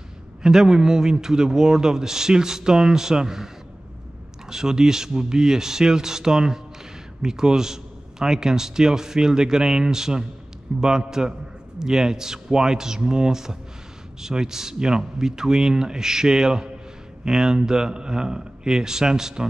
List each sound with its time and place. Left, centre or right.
0.4 s speech: centre
4.5 s speech: centre